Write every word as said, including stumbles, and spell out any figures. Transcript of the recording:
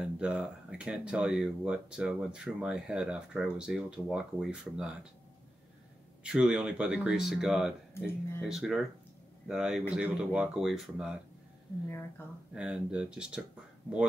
And uh, I can't tell you what uh, went through my head after I was able to walk away from that. Truly only by the grace of God, hey, hey sweetheart, that I was able to walk away from that. Miracle. And uh, just took more.